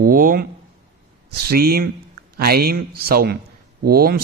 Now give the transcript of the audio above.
Om ஸ்ரீம் I'm சௌம். Om.